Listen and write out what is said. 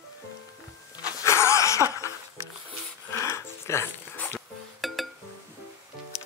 干。